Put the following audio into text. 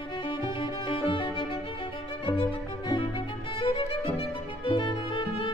(no speech)